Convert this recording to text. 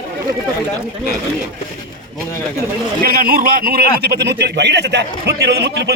கேளுங்க, 100 ரூபா, 100, 110, 120, 120, 130.